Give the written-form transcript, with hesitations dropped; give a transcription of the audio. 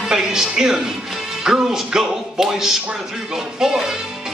Base in. Girls go, boys square through, go 4.